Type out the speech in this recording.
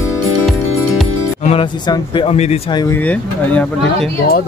हमारा शीशांक पे अमीरी छाई हुई है और यहाँ पर देखिए। बहुत।